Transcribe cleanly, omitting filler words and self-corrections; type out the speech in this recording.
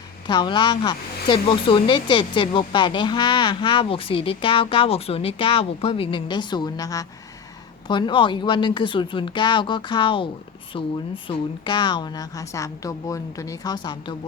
แถวล่างค่ะ7บวก0ได้7 7บวก8ได้5 5บวก4ได้9 9บวก0ได้9บวกเพิ่มอีก1ได้0นะคะ ผลออกอีกวันหนึ่งคือ 009 ก็เข้า 009 นะคะ 3 ตัวบน ตัวนี้เข้า 3 ตัวบน